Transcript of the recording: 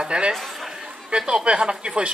Tele, ke toʻo pē hana kiʻi foʻi.